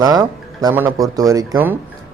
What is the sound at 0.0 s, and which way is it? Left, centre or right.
A man's voice, centre.